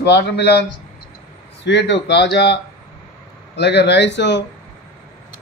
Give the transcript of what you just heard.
Water melon, sweet కాజా, అలాగే rice.